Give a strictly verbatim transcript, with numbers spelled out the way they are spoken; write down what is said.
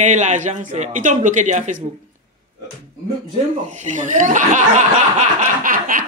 L'argent, c'est. Ils t'ont bloqué déjà Facebook. Euh, j'ai même pas encore commencé.